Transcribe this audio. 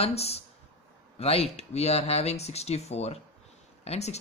Ones right, we are having 64 and